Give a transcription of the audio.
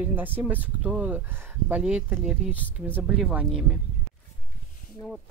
Переносимость, кто болеет аллергическими заболеваниями. Ну вот.